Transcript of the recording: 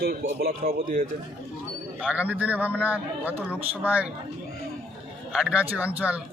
Block সভাপতি হয়েছে। আগামী দিনে ভাবনা, গত লোকসভায় আটগাছি অঞ্চল।